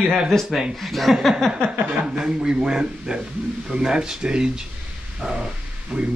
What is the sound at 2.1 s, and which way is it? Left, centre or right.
Speech, centre.